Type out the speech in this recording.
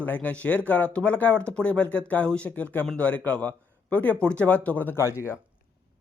Like आणि share करा. तुम्हाला काय वाटतं, पुढे मालिकेत काय होऊ शकेल, कमेंटद्वारे कळवा. भेटूया पुढच्या भागात, तोपर्यंत काळजी घ्या.